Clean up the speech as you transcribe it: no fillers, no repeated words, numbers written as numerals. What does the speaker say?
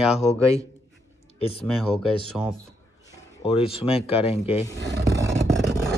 हो गई, इसमें हो गए सौंफ और इसमें करेंगे।